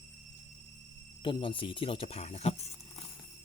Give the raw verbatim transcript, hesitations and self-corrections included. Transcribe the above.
ต้นบอนสีที่เราจะผ่านะครับ